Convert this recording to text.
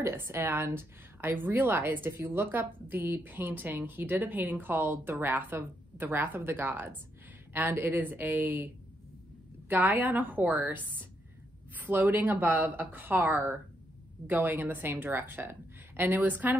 And I realized if you look up the painting, he did a painting called The Wrath of the Gods. And it is a guy on a horse floating above a car going in the same direction. And it was kind of